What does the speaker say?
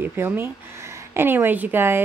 You feel me? Anyways, you guys.